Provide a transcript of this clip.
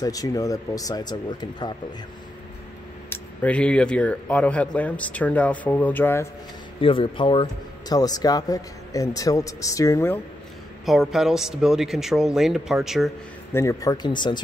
That you know that both sides are working properly. Right here you have your auto headlamps, turned off four-wheel drive. You have your power telescopic and tilt steering wheel, power pedals, stability control, lane departure, and then your parking sensor.